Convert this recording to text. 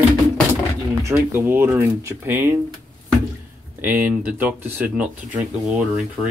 You can drink the water in Japan, and the doctor said not to drink the water in Korea.